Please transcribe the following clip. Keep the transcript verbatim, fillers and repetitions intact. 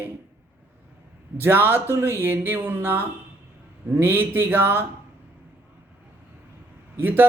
జాతులు ఎన్ని ఉన్నా నీతిగా ఇతర.